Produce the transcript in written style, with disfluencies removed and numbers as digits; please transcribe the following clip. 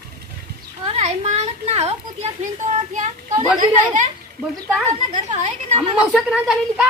अरे आई मानत ना हो कुतिया फिर तो थिया कौन घर बोल भी रे, बोल भी ता। घर का है कि ना? हम मौसा के ना जाने का।